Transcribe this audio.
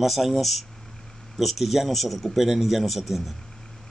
Más años los que ya no se recuperen y ya no se atiendan.